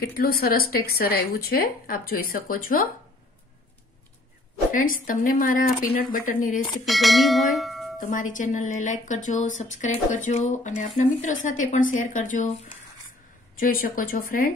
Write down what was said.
કેટલું સરસ ટેક્સચર આવ્યું છે, આપ જોઈ શકો છો. ફ્રેન્ડ્સ, તમને મારા પીનટ બટરની રેસીપી ગમી હોય તો મારી ચેનલને લાઈક કરજો, સબસ્ક્રાઈબ કરજો અને આપના મિત્રો સાથે પણ શેર કરજો. જોઈ શકો છો ફ્રેન્ડ.